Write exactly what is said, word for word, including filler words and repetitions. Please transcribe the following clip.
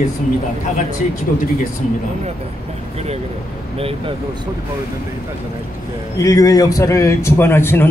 다 같이 기도드리겠습니다. 그래 그래. 내 이따 너 소집하고 있는데 이따 전화할게. 인류의 역사를 주관하시는.